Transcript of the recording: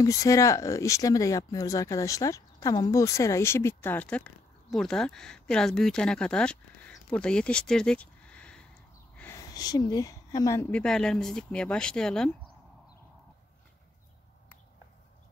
Çünkü sera işlemi de yapmıyoruz arkadaşlar. Tamam, bu sera işi bitti artık. Burada biraz büyütene kadar burada yetiştirdik. Şimdi hemen biberlerimizi dikmeye başlayalım.